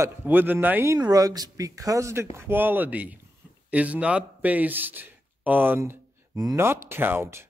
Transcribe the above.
But with the Naeen rugs, because the quality is not based on knot count,